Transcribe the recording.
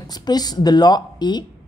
Express the law A.